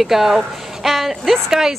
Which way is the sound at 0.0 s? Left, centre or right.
Centre.